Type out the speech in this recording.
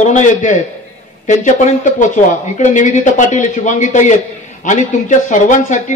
Corona योद्धे आहेत त्यांच्यापर्यंत पोहोचवा. इकडे निवेदिता पाटील, शुभांगीताई आहेत आणि तुमच्या सर्वांसाठी.